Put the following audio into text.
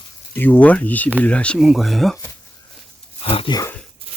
6월 20일 날 심은 거예요. 어디.